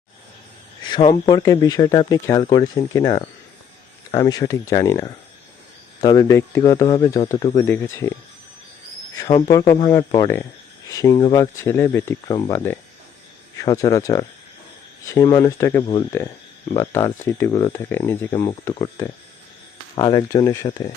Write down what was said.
সম্পর্কে বিষয়টা আপনি খেয়াল করেছেন কি না আমি সঠিক জানি না, তবে ব্যক্তিগতভাবে যতটুকু দেখেছি, সম্পর্ক ভাঙার পরে সিংহভাগ ছেলে ব্যতিক্রম বাদে সচরাচর সেই মানুষটাকে ভুলতে বা তার স্মৃতিগুলো থেকে নিজেকে মুক্ত করতে আরেকজনের সাথে।